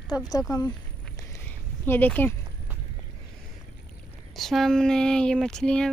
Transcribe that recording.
तब तक हम ये देखें सामने ये मछलियाँ।